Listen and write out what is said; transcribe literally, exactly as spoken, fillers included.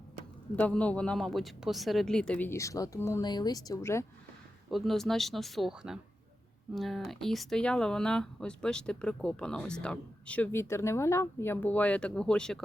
Давно вона, мабуть, посеред літа відійшла, тому в неї листя вже однозначно сохне. І стояла вона, ось бачите, прикопана ось так. Щоб вітер не валяв, я буває так в горщиках.